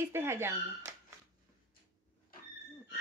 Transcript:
Hayamo.